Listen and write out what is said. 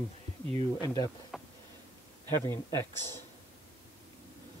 You end up having an X.